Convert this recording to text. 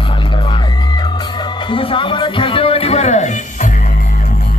तुझं सांग मला, खेलते हुए नहीं भर रहा है।